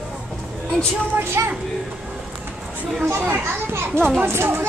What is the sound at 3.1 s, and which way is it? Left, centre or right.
A child's voice, right.